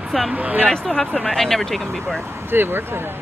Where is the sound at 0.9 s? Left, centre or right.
Left.